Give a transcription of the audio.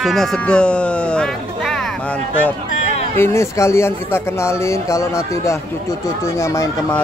Susunya seger. Mantep. Ini sekalian kita kenalin kalau nanti udah cucu-cucunya main kemari.